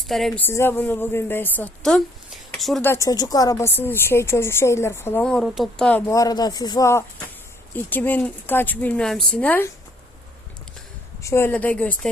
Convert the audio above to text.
Göstereyim size, bunu bugün ben sattım. Şurada çocuk arabası, şey, çocuk şeyler falan var o topta. Bu arada FIFA 2000 kaç bilmemsine. Şöyle de göstereyim.